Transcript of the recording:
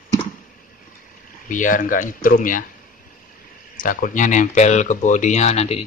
Biar nggak nyetrum ya. Takutnya nempel ke bodinya nanti